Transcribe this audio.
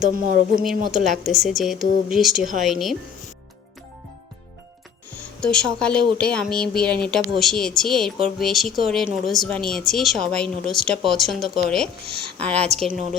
মরুভূমির মতো লাগতেছে, যেহেতু বৃষ্টি হয়নি। তো সকালে উঠে আমি বিরিয়ানিটা বসিয়েছি, এরপর বেশি করে নুডলস বানিয়েছি, সবাই নুডলসটা পছন্দ করে। আর আজকের নুডলস।